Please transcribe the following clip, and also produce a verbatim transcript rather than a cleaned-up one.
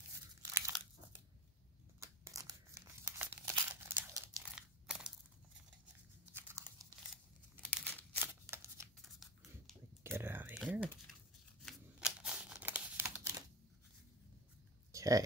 Get it out of here. Okay.